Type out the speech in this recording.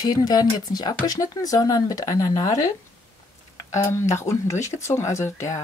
Fäden werden jetzt nicht abgeschnitten, sondern mit einer Nadel nach unten durchgezogen. Also der